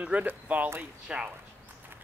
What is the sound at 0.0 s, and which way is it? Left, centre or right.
Speech, right.